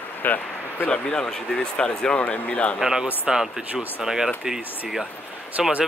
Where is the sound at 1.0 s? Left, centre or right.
Centre.